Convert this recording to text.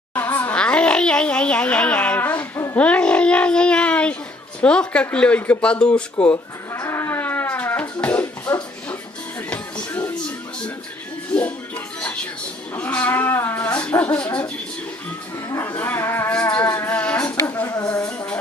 Ай-яй-яй-яй-яй-яй-яй. Ай-яй-яй-яй-яй. Ох, как Ленька подушку.